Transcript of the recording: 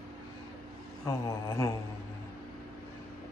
Oh.